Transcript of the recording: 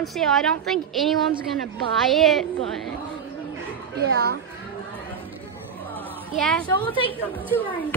Sale. I don't think anyone's gonna buy it, but yeah. Yeah. So we'll take the two.